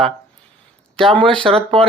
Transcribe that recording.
त्यामुळे शरद पवार.